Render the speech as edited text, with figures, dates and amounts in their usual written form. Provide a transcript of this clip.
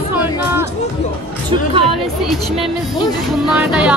Sonra Türk kahvesi içmemiz gibi bunlar da.